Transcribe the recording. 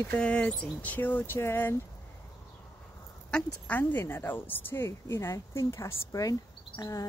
Fevers in children and in adults too, you know, think aspirin.